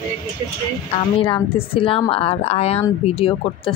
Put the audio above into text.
আমি রাঁধতেছিলাম আর আয়ান ভিডিও করতে।